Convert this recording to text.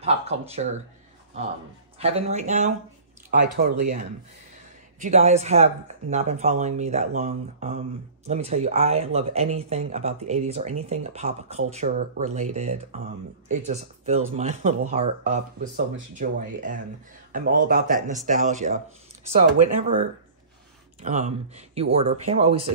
Pop culture heaven right now? I totally am. If you guys have not been following me that long, let me tell you, I love anything about the 80s or anything pop culture related. It just fills my little heart up with so much joy, and I'm all about that nostalgia. So whenever you order, Pam always